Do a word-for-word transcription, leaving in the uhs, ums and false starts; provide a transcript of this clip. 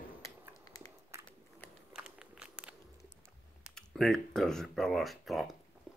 Nikkelsi pelastaa.